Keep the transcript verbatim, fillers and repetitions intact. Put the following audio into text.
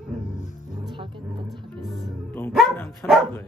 자겠다, 자겠어. 너무 편한, 편한 거예요.